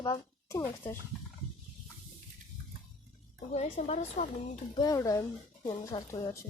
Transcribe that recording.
Chyba ty nie chcesz. W ogóle jestem bardzo sławnym youtuberem. Nie no, żartuję oczywiście.